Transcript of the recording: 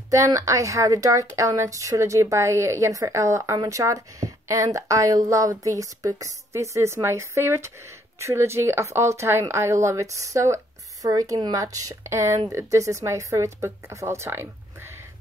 Then I have the Dark Element trilogy by Jennifer L. Armentrout, and I love these books. This is my favorite trilogy of all time. I love it so freaking much, and this is my favorite book of all time.